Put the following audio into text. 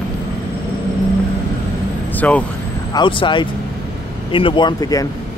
So outside in the warmth again.